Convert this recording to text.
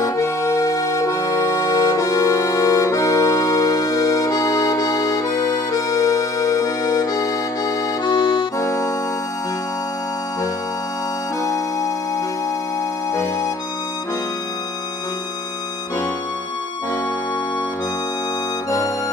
(no speech)